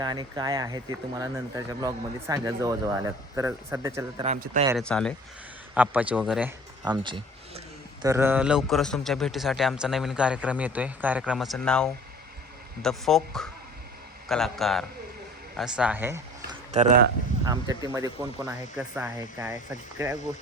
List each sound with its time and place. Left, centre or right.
0.0 s speech: centre
4.3 s speech: centre
4.7 s a man's voice: centre
16.7 s speech: centre